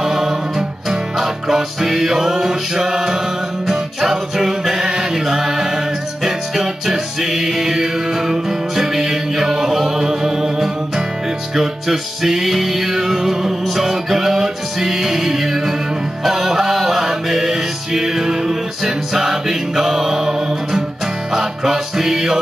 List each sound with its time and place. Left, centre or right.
0.0 s music: centre